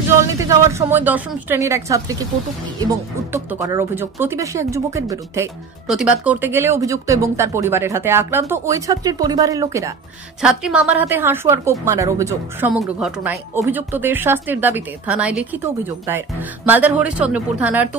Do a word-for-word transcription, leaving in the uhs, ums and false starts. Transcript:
জল নিতে যাওয়ার সময় দশম শ্রেণীর এক ছাত্রীকে কটূক্তি এবং উত্ত্যক্ত করার অভিযোগ প্রতিবেশী এক যুবকের বিরুদ্ধে। প্রতিবাদ করতে গেলে অভিযুক্ত এবং তার পরিবারের হাতে আক্রান্ত ওই ছাত্রীর পরিবারের লোকেরা। ছাত্রী মামার হাতে হাঁসুয়ার কোপ মারার অভিযোগ। সমগ্র ঘটনায় অভিযুক্তদের শাস্তির দাবিতে থানায় লিখিত অভিযোগ দায়ের। মালদার হরিশ্চন্দ্রপুর থানার।